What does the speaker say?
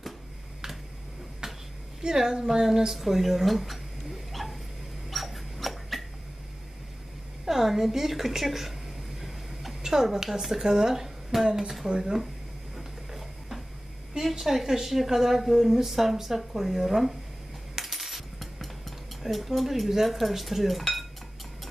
Biraz mayonez koyuyorum. Yani bir küçük çorba tası kadar mayonez koydum. Bir çay kaşığı kadar dövülmüş sarımsak koyuyorum. Evet, bunu bir güzel karıştırıyorum.